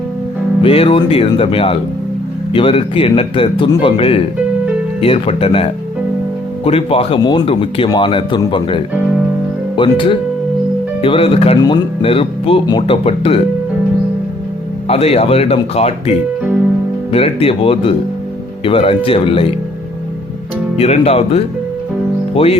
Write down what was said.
வேரூன்றி இருந்தமையால் இவருக்கு எண்ணற்ற துன்பங்கள் ஏற்பட்டன. குறிப்பாக மூன்று முக்கியமான துன்பங்கள். ஒன்று, இவரது கண்முன் நெருப்பு மூட்டப்பட்டு அதை அவரிடம் காட்டி மிரட்டிய போது இவர் அஞ்சவில்லை. இரண்டாவது, பொய்.